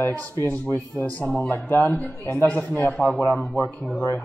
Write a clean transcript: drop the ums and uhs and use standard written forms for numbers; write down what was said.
Experience with someone like Dan, and that's definitely a part where I'm working very